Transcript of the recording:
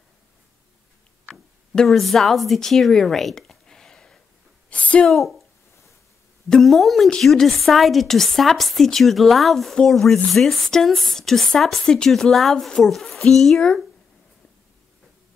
The results deteriorate. So the moment you decided to substitute love for resistance, to substitute love for fear,